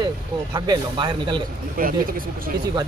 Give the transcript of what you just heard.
वो भाग गए लोग, बाहर निकल गए। किसी को।